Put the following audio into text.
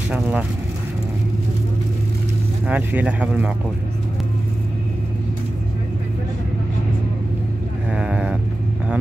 شاء الله. ها الفلاحة بالمعقول. ها.